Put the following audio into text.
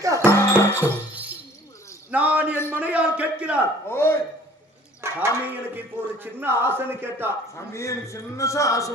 நான் என் மனையால் கேட்கிறார். ஓய். சாமி, எனக்கு இப்போ ஒரு சின்ன ஆசைன்னு கேட்டா. சாமி, எனக்கு சின்னசா ஆசை.